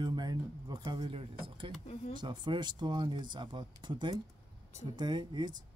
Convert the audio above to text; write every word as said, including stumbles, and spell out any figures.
Main vocabularies, okay? Mm-hmm. So first one is about today. Today is.